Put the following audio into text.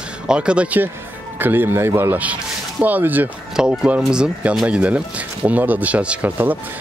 Arkadaki Claim Neighbor'lar. Mavici tavuklarımızın yanına gidelim. Onları da dışarı çıkartalım.